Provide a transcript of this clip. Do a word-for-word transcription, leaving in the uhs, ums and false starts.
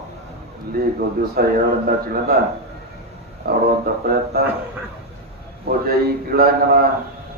League ದಿವಸ ಎರಡು ಮ್ಯಾಚ್ಗಳನ್ನು ಆಡುವಂಥ ಪ್ರಯತ್ನ. ಬಹುಶಃ ಈ ಕ್ರೀಡಾಂಗಣ.